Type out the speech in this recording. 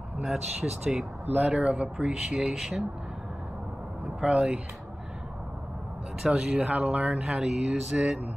And that's just a letter of appreciation. It probably tells you how to learn how to use it and